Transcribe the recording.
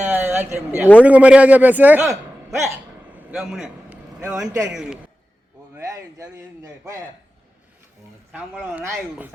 வேலை செய்ய முடியாது. ஒழுங்கு மரியாதையா பேசு. கம்முன்னு வந்துட்டாரு இவரு. உன் வேலை இருந்தாலும் இருந்தாரு போய. உன் சம்பளம் நாய் விடு.